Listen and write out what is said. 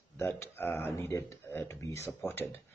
that are needed to be supported.